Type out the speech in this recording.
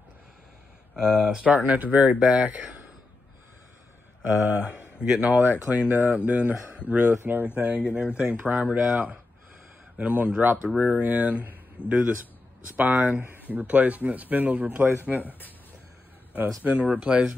Starting at the very back, getting all that cleaned up, doing the roof and everything, getting everything primered out. Then I'm gonna drop the rear end, do the spine replacement, spindles replacement, spindle replacement.